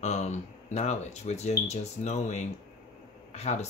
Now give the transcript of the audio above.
knowledge, within just knowing how to